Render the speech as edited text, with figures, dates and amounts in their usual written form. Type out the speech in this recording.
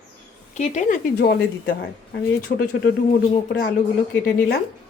কেটে নাকি জলে দিতে হয়। আমি এই ছোট ছোট ডুমো ডুমো করে আলুগুলো কেটে নিলাম।